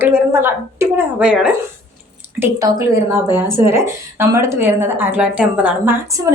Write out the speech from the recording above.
വരുന്ന നല്ല അടിപൊളി അബയാണ്. ടിക്ടോക്കിൽ വരുന്ന അബയാസ് വരെ നമ്മുടെ അടുത്ത് വരുന്നത് 1980 ആണ്. മാക്സിമം.